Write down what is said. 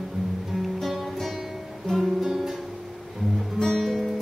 (no speech)